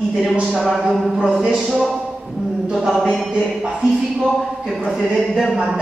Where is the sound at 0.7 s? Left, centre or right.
Centre.